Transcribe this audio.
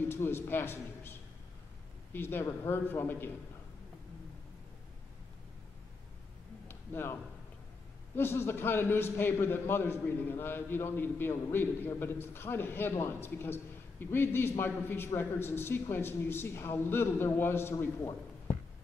To his passengers. He's never heard from again. Now, this is the kind of newspaper that Mother's reading, and you don't need to be able to read it here, but it's the kind of headlines, because you read these microfiche records in sequence and you see how little there was to report.